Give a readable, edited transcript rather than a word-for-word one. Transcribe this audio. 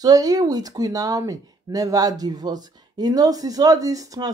So he with Queen Naomi never divorce. You know, since all this time.